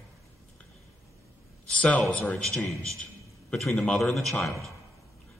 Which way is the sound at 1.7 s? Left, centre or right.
Left.